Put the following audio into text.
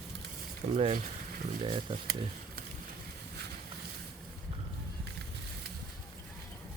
সামনে আমি যাই আজকে।